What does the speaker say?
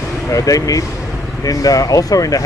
They meet also in the.